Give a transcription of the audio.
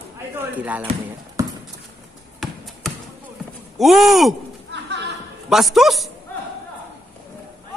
Kilala mo yan? Ooh! Bastos!